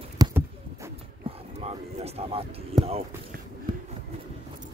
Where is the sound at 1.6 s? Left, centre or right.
Right.